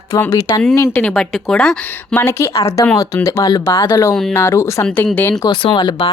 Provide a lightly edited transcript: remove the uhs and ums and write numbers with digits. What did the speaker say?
వీటన్నింటిని బట్టి కూడా మనకి అర్థమవుతుంది వాళ్ళు బాధలో ఉన్నారు, సంథింగ్ దేనికోసం వాళ్ళు.